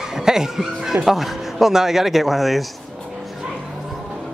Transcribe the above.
Hey, oh, well now I gotta get one of these.